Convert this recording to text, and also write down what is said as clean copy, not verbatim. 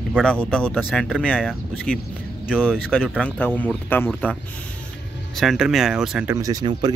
बड़ा होता होता सेंटर में आया, इसका जो ट्रंक था वो मुड़ता मुड़ता सेंटर में आया और सेंटर में से इसने ऊपर की।